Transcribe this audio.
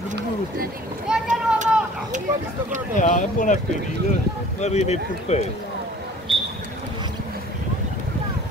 Buon appetito, arriva il purpetto.